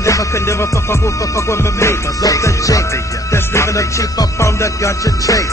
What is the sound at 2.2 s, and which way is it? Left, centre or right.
Music, left.